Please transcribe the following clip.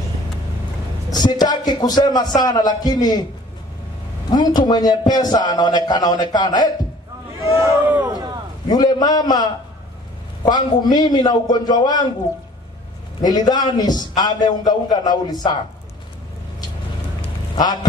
Sitaki kusema sana, lakini mtu mwenye pesa anaonekana onekana eti. Yule mama kwangu mimi na ugonjwa wangu nilidhani ameungaunga nauli sana.